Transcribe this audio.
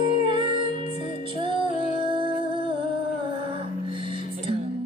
然在这。